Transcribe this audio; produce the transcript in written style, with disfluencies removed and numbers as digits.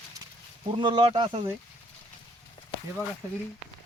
पूर्ण लॉट असाच आहे. हे बघा सगळी.